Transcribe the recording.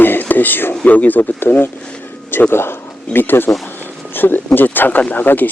네, 되시오. 여기서부터는 제가 밑에서 이제 잠깐 나가 계시.